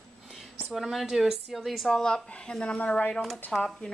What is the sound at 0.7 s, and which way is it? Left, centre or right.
A woman's voice, centre.